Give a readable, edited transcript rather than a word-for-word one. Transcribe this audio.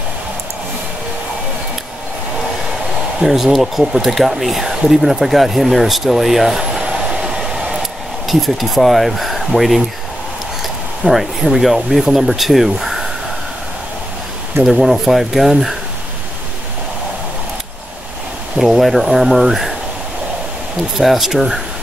There's a little culprit that got me, but even if I got him, there is still a T-55 waiting. All right, here we go. Vehicle number 2. Another 105 gun. A little lighter armored, a little faster.